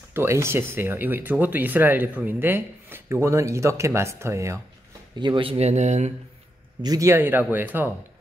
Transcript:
또 ACS예요. 이것도 이스라엘 제품인데 요거는 이더캣 마스터예요. 여기 보시면은 UDI라고 해서.